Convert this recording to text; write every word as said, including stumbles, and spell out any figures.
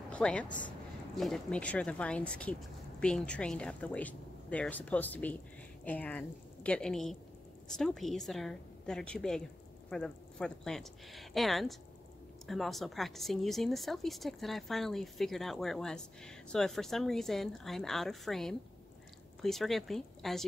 Plants. Need to make sure the vines keep being trained up the way they're supposed to be and get any snow peas that are that are too big for the for the plant. And I'm also practicing using the selfie stick that I finally figured out where it was. So if for some reason I'm out of frame, please forgive me. As you